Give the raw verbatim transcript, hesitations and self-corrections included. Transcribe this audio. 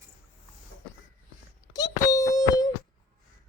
Kiki.